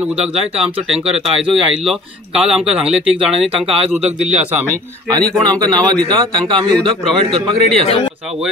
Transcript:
उदक जाय तर आमचो टँकर येता. आयजूय आयिल्लो, काल आमकां सांगले तीग जाणांनी, तांकां आज उदक दिल्लें आसा आमी. आनी कोण आमकां नांवां दिता तांकां आमी उदक प्रोवायड करपाक रेडी आसा. वयर.